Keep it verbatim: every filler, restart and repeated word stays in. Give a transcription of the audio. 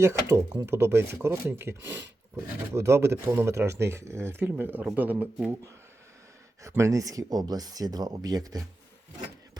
Як хто, кому подобається коротенькі, два буде повнометражних е, фільми. Робили ми у Хмельницькій області два об'єкти.